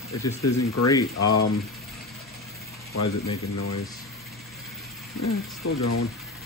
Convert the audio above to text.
It just isn't great. Why is it making noise? Yeah, it's still going.